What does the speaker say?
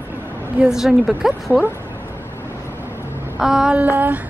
Jest, że niby Carrefour, ale